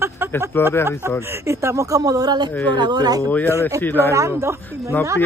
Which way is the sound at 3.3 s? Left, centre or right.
Centre.